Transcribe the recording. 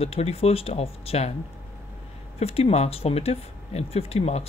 The 31st of Jan, 50 marks formative and 50 marks.